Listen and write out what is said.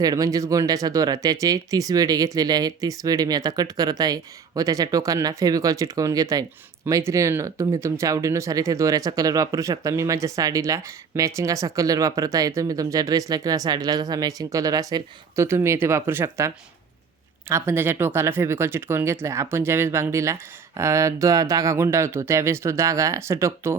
Thread म्हणजेच गोंड्याचा दोरा, त्याचे 30 वेढे घेतलेले आहेत. 30 वेढे मी आता कट करत आहे व त्याच्या टोकांना फेविकॉल चिटकवून घेत आहे. मैत्रिणींनो, तुम्ही तुमच्या आवडीनुसार इथे दोऱ्याचा कलर वापरू शकता. मी माझ्या साडीला मॅचिंग असा कलर वापरत आहे. तुम्ही तुमच्या ड्रेसला किंवा साडीला जसा मॅचिंग कलर असेल तो तुम्ही येथे वापरू शकता. आपण त्याच्या टोकाला फेविकॉल चिटकवून घेतला आहे. आपण ज्यावेळेस बांगडीला धागा गुंडाळतो त्यावेळेस तो धागा सटकतो.